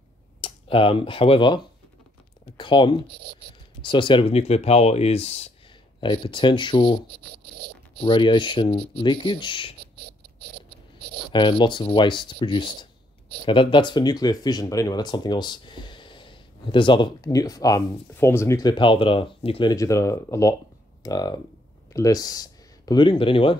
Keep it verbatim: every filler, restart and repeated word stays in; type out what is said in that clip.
Um, however, a con associated with nuclear power is a potential radiation leakage and lots of waste produced. Okay, that, that's for nuclear fission, but anyway, that's something else. There's other um, forms of nuclear power that are nuclear energy that are a lot uh, less polluting, but anyway.